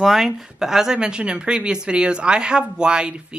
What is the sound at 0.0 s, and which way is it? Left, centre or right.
Speech, centre.